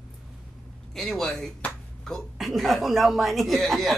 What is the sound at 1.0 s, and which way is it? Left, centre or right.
A man's voice, centre.